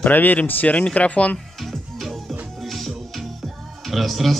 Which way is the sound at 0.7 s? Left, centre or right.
Left.